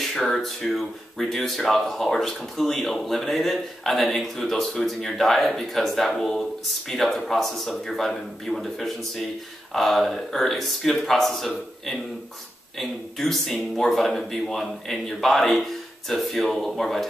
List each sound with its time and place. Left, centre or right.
0.0 s speech: centre